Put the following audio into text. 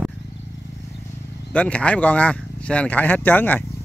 Đến Khải bà con ha, xe anh Khải hết chớn rồi.